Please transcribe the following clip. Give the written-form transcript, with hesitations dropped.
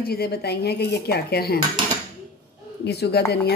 चीज़ें बताई हैं कि ये क्या क्या हैं। ये सूखा धनिया।